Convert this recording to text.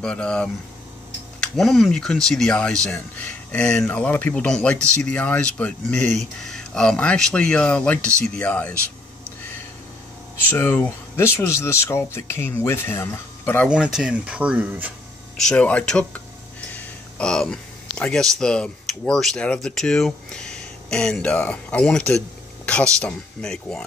But one of them you couldn't see the eyes in, and a lot of people don't like to see the eyes, but me, I actually like to see the eyes. So this was the sculpt that came with him, but I wanted to improve. So I took, I guess, the worst out of the two, and I wanted to custom make one.